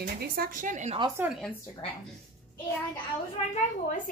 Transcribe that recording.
Community section and also on Instagram. And I was riding my horse.